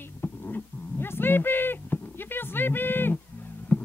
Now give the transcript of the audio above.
You're sleepy! You feel sleepy!